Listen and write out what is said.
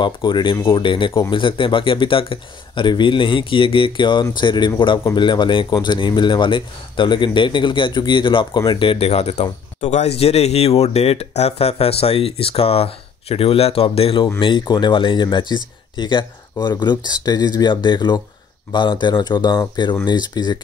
आपको redeem code देखने को मिल सकते हैं। बाकी अभी तक रिवील नहीं किए गए कौन से रिडीम कोड आपको मिलने वाले हैं, कौन से नहीं मिलने वाले, तो लेकिन डेट निकल के आ चुकी है। चलो आपको मैं डेट दिखा देता हूँ। तो गाइस ये रही वो डेट, FFSI इसका शेड्यूल है। तो आप देख लो मई को होने वाले हैं ये मैचेस, ठीक है। और ग्रुप स्टेजेस भी आप देख लो 12, 13, 14, फिर 19, 20,